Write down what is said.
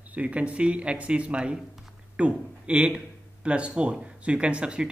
So you can see x is my 2, 8 plus 4. So you can substitute.